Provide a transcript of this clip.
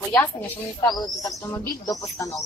Пояснення, що мені ставили тут автомобіль до постанови.